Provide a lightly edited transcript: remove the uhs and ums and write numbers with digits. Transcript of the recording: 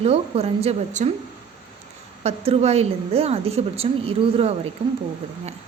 Kilo குறைஞ்சபட்சம் 10 ரூபாயிலேருந்து அதிகபட்சம் 20 ரூபா வரைக்கும் போகுதுங்க.